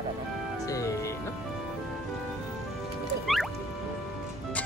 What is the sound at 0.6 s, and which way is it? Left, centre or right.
Music, centre.